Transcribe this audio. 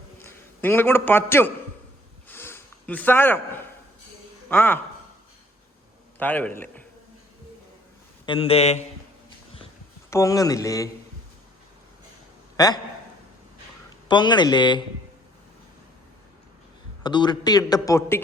നിങ്ങളെ കൊണ്ട് പറ്റും, നിസ്സാരം. ആ താഴെ വിടില്ലേ? എന്തേ പൊങ്ങുന്നില്ലേ? പൊങ്ങണില്ലേ? അത് ഉരുട്ടിയിട്ട് പൊട്ടി.